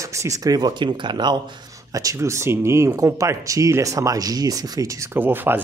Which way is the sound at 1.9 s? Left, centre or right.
Right.